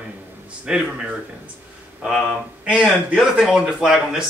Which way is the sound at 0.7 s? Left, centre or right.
Centre.